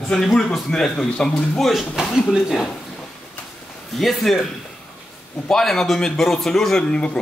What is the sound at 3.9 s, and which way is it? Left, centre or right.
Speech, centre.